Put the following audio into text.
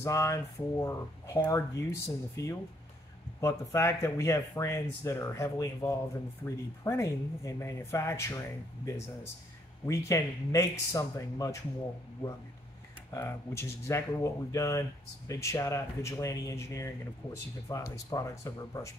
Designed for hard use in the field, but the fact that we have friends that are heavily involved in the 3D printing and manufacturing business, we can make something much more rugged, which is exactly what we've done. It's a big shout out to Vigilante Engineering, and of course you can find these products over at